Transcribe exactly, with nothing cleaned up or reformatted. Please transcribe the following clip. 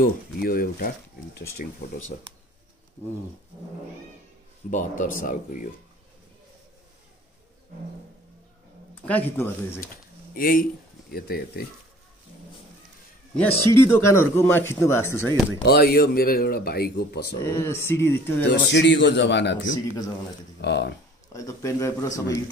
यो यो एउटा interesting photo छ, बहत्तर सालको। यो कहाँ खिच्नु भएको यो चाहिँ? यही यतै यतै यहाँ सिडी दोकानहरूकोमा खिच्नु भएको जस्तो छ है यो चाहिँ। अँ यो मेरो एउटा भाइको पसल हो। ए सिडी, त्यो त्यो सिडीको जमाना थियो। सिडीको जमाना थियो। अँ। अहिले त पेन ड्राइभ र सबै।